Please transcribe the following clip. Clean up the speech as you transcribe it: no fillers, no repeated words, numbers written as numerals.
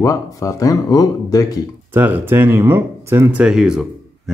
هو فطن وذكي. تغتنم تنتهز.